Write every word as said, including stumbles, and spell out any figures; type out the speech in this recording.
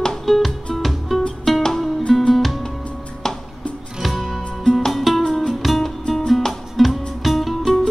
(no speech)